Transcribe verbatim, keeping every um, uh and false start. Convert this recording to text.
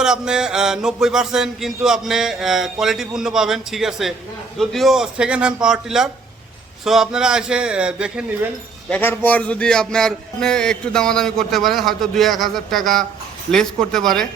আপনি নব্বই পার্সেন্ট কিন্তু আপনি কোয়ালিটিপূর্ণ পাবেন, ঠিক আছে। যদিও second hand power tiller, so আপনারা এসে আহ, দেখে নেবেন। দেখার পর যদি আপনার আপনি একটু দামাদামি করতে পারেন, হয়তো দুই এক হাজার টাকা লেস করতে পারে।